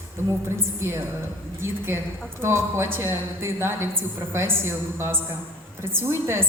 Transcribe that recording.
Тому, в принципі, дітки, хто хоче йти далі в цю професію, будь ласка, працюйте.